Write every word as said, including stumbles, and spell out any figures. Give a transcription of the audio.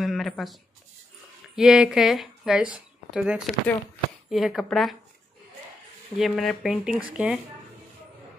मेरे पास। ये एक है गाइस, तो देख सकते हो ये है कपड़ा, ये मैंने पेंटिंग्स के हैं।